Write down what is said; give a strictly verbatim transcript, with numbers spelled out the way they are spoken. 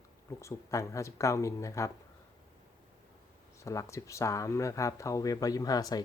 ลูกสูบแต่ง ห้าสิบเก้า มิลนะครับ สลัก สิบสาม นะครับ เท่าเวฟ ร้อยยี่สิบห้า ใส่